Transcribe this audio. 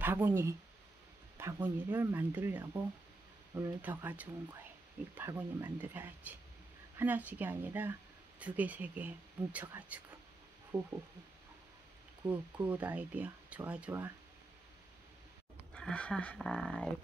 바구니를 만들려고 오늘 더 가져온 거예요. 이 바구니 만들어야지. 하나씩이 아니라 두 개, 세 개 뭉쳐가지고. 후후후. Good, good idea. 좋아, 좋아. 하하하.